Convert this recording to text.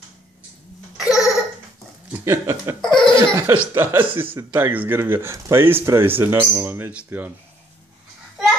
A šta si se tak zgrbio? Pa ispravi se normalno, neće ti on.